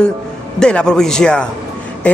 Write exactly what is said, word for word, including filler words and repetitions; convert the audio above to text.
De la provincia.